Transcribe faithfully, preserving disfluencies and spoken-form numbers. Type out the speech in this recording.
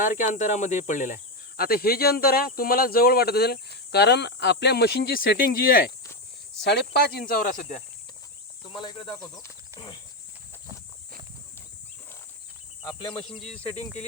सारख्या अंतरामध्ये पडलेलं आहे. आता हे जे अंतर आहे तुम्हाला जवळ वाटत असेल, कारण आपल्या मशीनची सेटिंग जी आहे साडेपाच इंचावर आहे सध्या. तुम्हाला इकडे दाखवतो, आपल्या मशीनची सेटिंग केली.